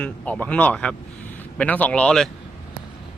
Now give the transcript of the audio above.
ออกมาข้างนอกครับ เป็นทั้งสองล้อเลย